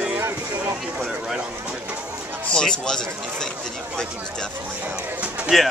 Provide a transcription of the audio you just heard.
He put it right on the money. How close was it? Did you think he was definitely out? Yeah.